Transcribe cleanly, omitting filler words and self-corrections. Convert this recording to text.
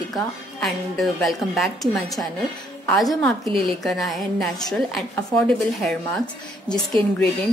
And welcome back to my channel. आज हम आपके लिए लेकर आए हैं natural and affordable hair mask, जिसके इंग्रेडिएंट।